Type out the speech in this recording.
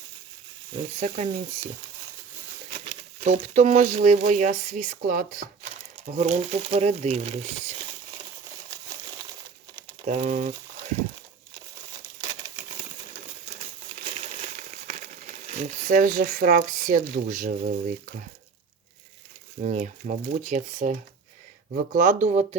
Ну, це камінці. Тобто, можливо, я свій склад ґрунту передивлюсь. Так. Ну, це вже фракція дуже велика. Ні, мабуть, я це викладувати.